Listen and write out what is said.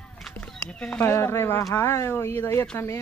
Para rebajar, he oído yo también.